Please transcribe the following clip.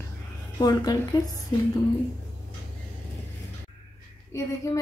Fold करके सिल दूँगी। ये देखिए।